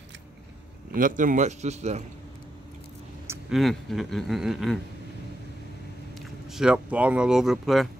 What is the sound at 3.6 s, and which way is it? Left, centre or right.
Speech, centre.